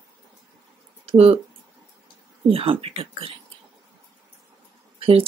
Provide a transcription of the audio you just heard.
तो यहाँ पे टक करेंगे, फिर।